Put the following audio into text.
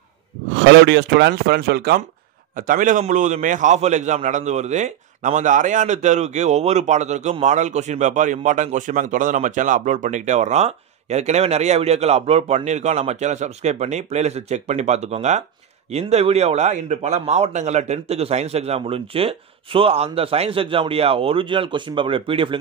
Hello dear students, friends, welcome. தமிழகம் முழுவதுமே half yearly exam நடந்து வருது. நம்ம அந்த அரையாண்டு தேர்வுக்கு ஒவ்வொரு பாடத்திற்கும் model question paper, important question bank தொடர்ந்து நம்ம சேனல் அப்லோட் பண்ணிக்கிட்டே வர்றோம். ஏற்கனவே நிறைய வீடியோக்கள் அப்லோட் பண்ணியிருக்கோம். நம்ம சேனல் சப்ஸ்கிரைப் பண்ணி பிளேலிஸ்ட்டை செக் பண்ணி பார்த்துக்கோங்க. இந்த வீடியோவில் இன்று பல மாவட்டங்களில் 10த்துக்கு சயின்ஸ் எக்ஸாம் முடிஞ்சுச்சு. ஸோ அந்த science எக்ஸாமுடைய original question paper PDF.